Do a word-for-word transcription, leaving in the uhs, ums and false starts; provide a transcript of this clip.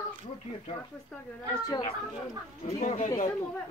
To ti je tako. Hoće.